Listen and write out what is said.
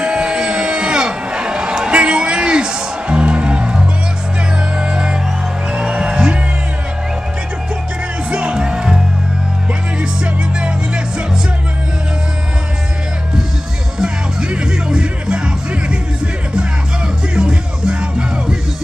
Yeah. Middle East. Boston. Yeah. Get your fucking hands up. My nigga 7 L and that's up 7. We just hear about. We don't hear about. We just hear about. We don't hear about. We just